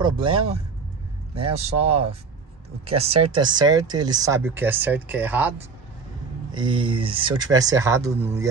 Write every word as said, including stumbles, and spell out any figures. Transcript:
Problema, né? Só o que é certo é certo, ele sabe o que é certo e o que é errado. E se eu tivesse errado, não ia.